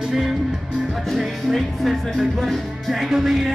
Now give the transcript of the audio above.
A chain link sense of neglect, dangling.